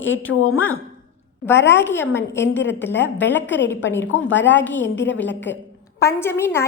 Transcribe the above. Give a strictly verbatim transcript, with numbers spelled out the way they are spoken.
ஏற்றுவோமா? வராகி அம்மன் எந்திரத்தில் விளக்கு ரெடி பண்ணியிருக்கோம். வராகி எந்திர விளக்கு. பஞ்சமி.